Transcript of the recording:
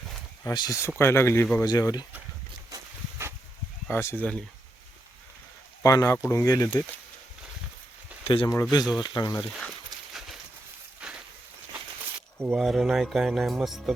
अशी सुकायला लागली बघा ज्वारी, अशी झाली. पानं आकडून गेले ते, त्याच्यामुळे भिजवत लागणार आहे. वारं नाही, काय नाही, मस्त.